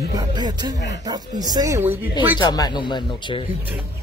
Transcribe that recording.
You better pay attention to what Pastor be saying when he be preaching. He ain't talking about no money, no church.